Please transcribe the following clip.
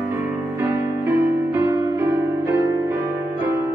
(no speech)